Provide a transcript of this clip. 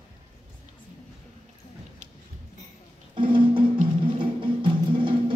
(no speech)